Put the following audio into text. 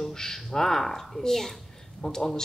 Zwaar is. Ja. Want anders